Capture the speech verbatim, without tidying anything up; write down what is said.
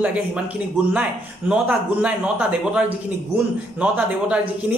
লাগে সিমানখিনি গুণ নাই, নটা গুণ নাই। নটা দেৱতাৰ যিখিনি গুণ, নটা দেৱতাৰ যিখিনি।